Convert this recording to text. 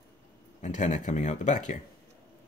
Antenna coming out the back here.